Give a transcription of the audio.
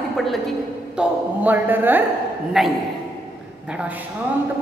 पडलं की तो मर्डरर नाही. धडा शांत.